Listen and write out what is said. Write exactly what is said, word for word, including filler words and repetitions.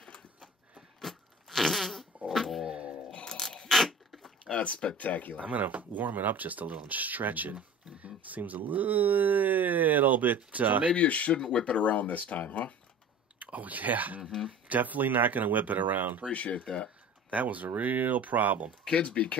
Oh, that's spectacular. I'm gonna warm it up just a little and stretch it. Mm-hmm. Mm-hmm. Seems a little bit... Uh, So maybe you shouldn't whip it around this time, huh? Oh, yeah. Mm-hmm. Definitely not gonna whip it around. Appreciate that. That was a real problem. Kids, be careful.